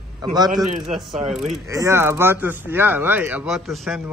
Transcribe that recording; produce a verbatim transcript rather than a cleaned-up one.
About to, Wonders S R leaks. Yeah, about to, yeah, right, about to send.